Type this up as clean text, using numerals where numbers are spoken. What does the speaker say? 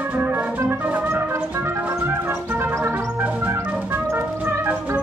(no speech)